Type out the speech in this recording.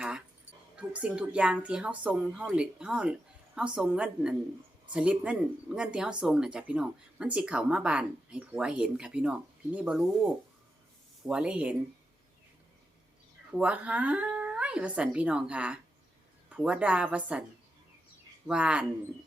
ทุกสิ่งทุกอย่างที่เฮาส่งเฮาส่งเงินนั่นสลิปเงินที่เฮาส่งน่ะจ้ะพี่น้อง มันสิเข้ามาบ้านให้ผัวเห็นค่ะพี่น้องพี่นี่บ่รู้ ผัวเลยเห็น ผัวหายว่าซั่นพี่น้องค่ะ ผัวด่าว่าซั่น ว่าอั่น